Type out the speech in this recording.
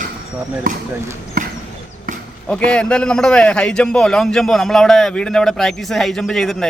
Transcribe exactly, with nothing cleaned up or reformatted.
സാറിനെ thank you. Okay, എന്തായാലും നമ്മുടെ ഹൈ ജമ്പോ ലോങ് ജമ്പോ, നമ്മളവിടെ വീടിന്റെ അവിടെ practice high jump ചെയ്തിട്ടുണ്ടായിരുന്നു.